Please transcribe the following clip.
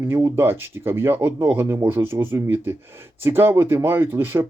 Неудачником. Я одного не можу зрозуміти. Цікавити мають лише